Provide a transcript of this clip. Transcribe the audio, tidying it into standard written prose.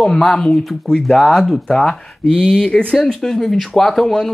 Tomar muito cuidado, tá? E esse ano de 2024 é um ano